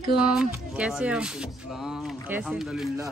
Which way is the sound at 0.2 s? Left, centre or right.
Centre.